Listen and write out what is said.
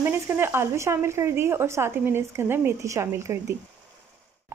मैंने इसके अंदर आलू शामिल कर दिए और साथ ही मैंने इसके अंदर मेथी शामिल कर दी।